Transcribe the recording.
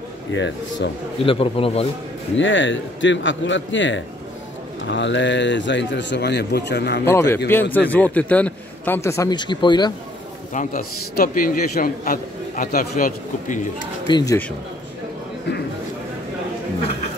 Jest, są. Ile proponowali? Nie, tym akurat nie. Ale zainteresowanie bocianami. Panowie, 500 zł ten, tamte samiczki po ile? Tamta 150, a ta w środku 50. 50.